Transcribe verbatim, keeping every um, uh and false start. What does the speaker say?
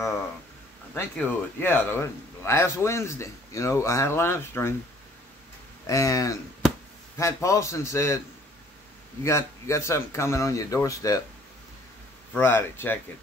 Uh, I think it was, yeah, last Wednesday, you know, I had a live stream, and Pat Paulsen said, you got, you got something coming on your doorstep Friday, check it.